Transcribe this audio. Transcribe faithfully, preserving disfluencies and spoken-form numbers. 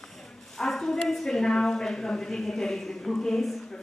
Our students will now welcome the dignitaries with bouquets.